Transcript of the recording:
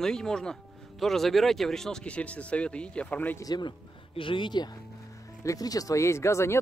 Можно. Тоже забирайте в Речновский сельский совет, идите, оформляйте землю и живите. Электричество есть, газа нет.